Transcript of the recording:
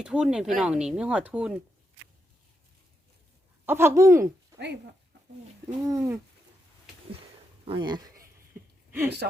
ทุนเนี่ยพี่น้องนี่มีหอดทุนเอาผักบุ้ง เอ้ย อืมเอาเนี่ย So.